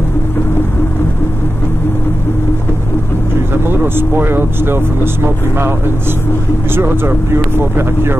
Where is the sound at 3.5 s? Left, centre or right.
Right.